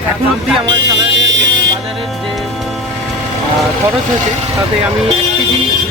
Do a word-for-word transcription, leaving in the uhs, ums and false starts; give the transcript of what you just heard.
এখন অবধি আমার সালাডের বাজারের যে আহ, খরচ হয়েছে, তাতে আমি এক কেজি।